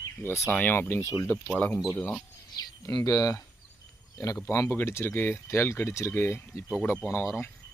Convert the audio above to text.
விவசாயம் அப்படின்னு சொல்லிட்டு பழகும்போது தான். இங்கே எனக்கு பாம்பு கடிச்சிருக்கு, தேள் கடிச்சிருக்கு. இப்போ கூட போன வாரம்.